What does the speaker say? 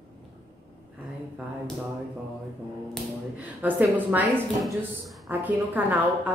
Vai, vai, vai, vai, vai. Nós temos mais vídeos aqui no canal.